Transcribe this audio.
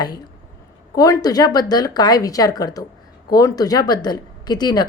आहे. कोण तुझ्याबद्दल काय विचार करतो, कोण तुझ्याबद्दल किती.